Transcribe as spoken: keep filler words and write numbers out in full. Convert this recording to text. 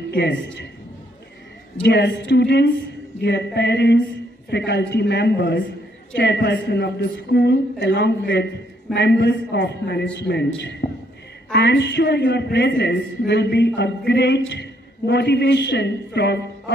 Guest. Dear students, dear parents, faculty members, chairperson of the school, along with members of management. I am sure your presence will be a great motivation for.